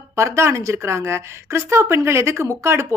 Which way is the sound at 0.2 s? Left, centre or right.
Right.